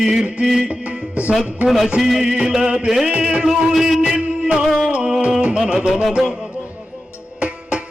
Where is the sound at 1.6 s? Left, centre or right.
Centre.